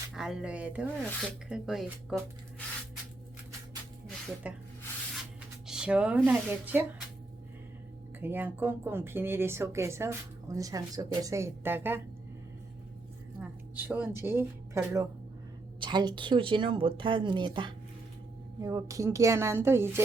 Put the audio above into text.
알로에도 이렇게 크고 있고 여기도 시원하겠죠? 그냥 꽁꽁 비닐이 속에서 온상 속에서 있다가 추운지 별로 잘 키우지는 못합니다. 그리고 긴기아난도 이제.